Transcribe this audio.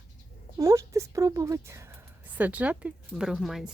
Можете спробувати саджати бругмансію.